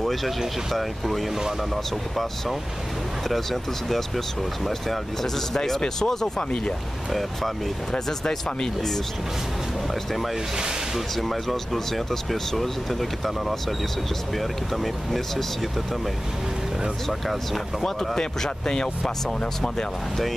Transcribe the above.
Hoje a gente está incluindo lá na nossa ocupação 310 pessoas, mas tem a lista 310 pessoas ou família? É, família. 310 famílias. Isso. Mas tem mais umas 200 pessoas, entendeu, que está na nossa lista de espera, que também necessita também, entendeu? De sua casinha para morar. Quanto tempo já tem a ocupação, Nelson Mandela? Tem.